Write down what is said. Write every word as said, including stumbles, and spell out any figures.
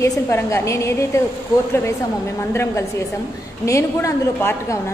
కేసుల పరంగా నేను ఏదైతే కోర్టులో వేసామో మేమందరం కలిసి వేసామో, నేను కూడా అందులో పార్ట్గా ఉన్నాను.